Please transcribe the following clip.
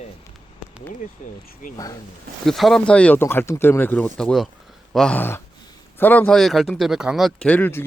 모르겠어요. 죽인 이유는. 그 사람 사이의 어떤 갈등 때문에 그렇다고요. 와, 사람 사이의 갈등 때문에 개를 죽인.